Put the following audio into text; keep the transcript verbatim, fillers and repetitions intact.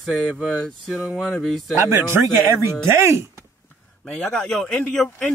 Save her. She don't wanna be saved. I've been drinking every day. Man, y'all got, yo, India, India.